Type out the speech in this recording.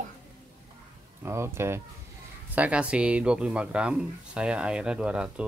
Oke. Saya kasih 25 gram, saya airnya 200.